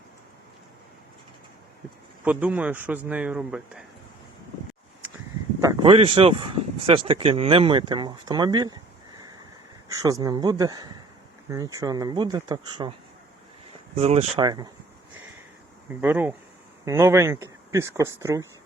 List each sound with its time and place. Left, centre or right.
2.2 s speech: centre
5.5 s speech: centre
13.9 s speech: right
15.9 s speech: centre